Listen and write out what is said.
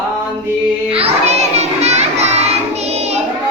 Gandhi.